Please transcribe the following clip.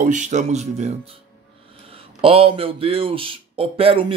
Estamos vivendo. Oh, meu Deus, opera um